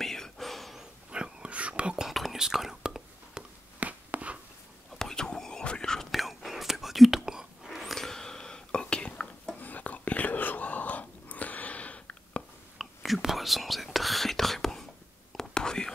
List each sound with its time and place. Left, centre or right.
0.0 s whispering: centre
0.7 s whispering: centre
2.0 s whispering: centre
3.8 s a sound: right
4.9 s whispering: centre
6.1 s whispering: centre; by 9.3 s left
9.6 s whispering: left
12.7 s whispering: centre